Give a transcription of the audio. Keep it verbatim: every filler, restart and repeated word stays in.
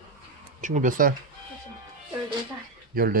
친구 몇 살? 열네 살. 열네.